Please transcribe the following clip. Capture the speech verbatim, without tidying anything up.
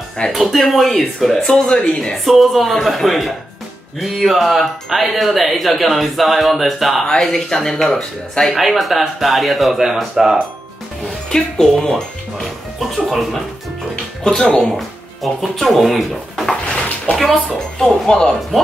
はい。とてもいいです、これ。想像よりいいね。想像の倍もいい。いいわ。はい、ということで、以上今日の水溜りボンドでした。はい、ぜひチャンネル登録してください。はい、また明日ありがとうございました。結構重い。こっちの軽くない？こっちは。こっちの方が重い。あ、こっちの方が重いんだ。開けますか？と、まだある。ま